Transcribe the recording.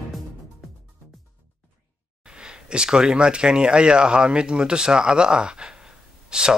Iska hor imaadkani ayaa ahaa mid muddo saacado ah.